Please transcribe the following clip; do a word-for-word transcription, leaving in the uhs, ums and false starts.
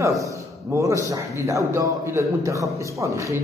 مرشح للعودة إلى المنتخب الإسباني.